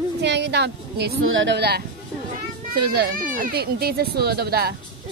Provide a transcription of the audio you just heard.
现在遇到你输了，对不对？是不是？你第一次输了，对不对？